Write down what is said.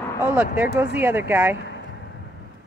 Oh, look, there goes the other guy.